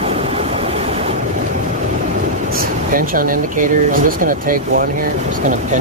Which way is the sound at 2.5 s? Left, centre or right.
Right.